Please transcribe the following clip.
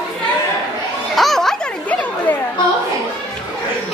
Oh, I gotta get over there. Oh, okay.